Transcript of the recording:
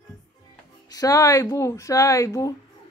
Шайбу, шайбу.